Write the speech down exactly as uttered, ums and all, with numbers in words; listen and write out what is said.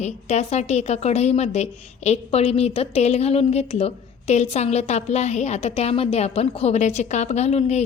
त्यासाठी एका कढईमध्ये एक पळी मी इथं तेल घालून घेतलं. तेल चांगलं तापलं आहे. आता त्यामध्ये आपण खोबऱ्याचे काप घालून घ्यायचे.